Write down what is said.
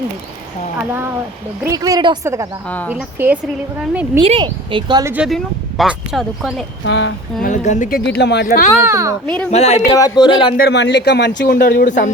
అలా ఇప్పుడు గ్రీక్ వీరుడు వస్తుంది కదా, ఇలా ఫేస్ రిలీవ్ కానీ మీరే. ఏ కాలేజ్ చదివినావు? చదువుకోలే. మళ్ళీ గందుకే గిట్లా మాట్లాడుతున్నావు. మళ్ళీ హైదరాబాద్ పోరలు అందరు మన లెక్క మంచిగా ఉండరు చూడు.